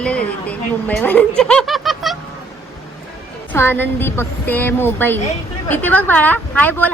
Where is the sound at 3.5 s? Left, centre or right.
Centre.